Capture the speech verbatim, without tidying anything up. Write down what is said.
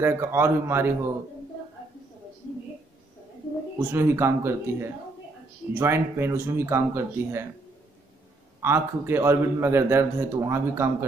तरह का और बीमारी हो उसमें भी काम करती है। जॉइंट पेन उसमें भी काम करती है। आँख के ऑर्बिट में अगर दर्द है तो वहाँ भी काम करती।